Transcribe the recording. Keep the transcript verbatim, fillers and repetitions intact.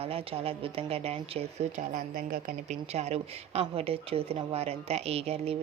చాలా చాలా అద్భుతంగా డ్యాన్స్ చేస్తూ చాలా అందంగా కనిపించారు. ఆ ఫొటోస్ చూసిన వారంతా ఈగర్లీ.